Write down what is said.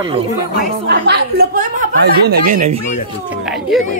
Lo podemos apagar. Ahí viene, ahí viene, ahí viene. Ahí viene.